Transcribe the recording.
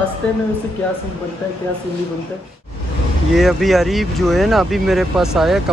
रास्ते में वैसे क्या सीन बनता है, क्या सीन नहीं बनता है। ये अभी अरीब जो है ना, अभी मेरे पास आया।